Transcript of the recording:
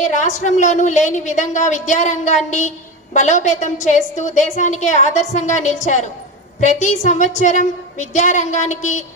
రాష్ట్రంలోనూ లేని విధంగా విద్యారంగాన్ని బలోపేతం చేస్తూ దేశానికే ఆదర్శంగా నిలిచారు. ప్రతి సంవత్సరం విద్యారంగానికి